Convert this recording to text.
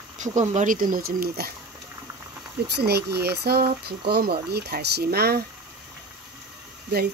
북어 머리도 넣어줍니다. 육수 내기 위해서 북어 머리, 다시마,